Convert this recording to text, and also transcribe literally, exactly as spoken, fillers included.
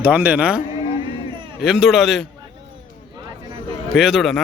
దాందేనా? ఏం దూడ అది? పేదూడనా?